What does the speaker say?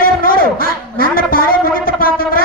ನೋಡು, ನನ್ನ ಪಾಳೆ ಮುಗಿತಪ್ಪ ಅಂತಂದ್ರ.